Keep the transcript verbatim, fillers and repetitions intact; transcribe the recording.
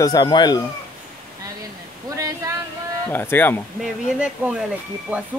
Samuel. Ahí viene. Pure Samuel. Va, sigamos. Me vine con el equipo azul.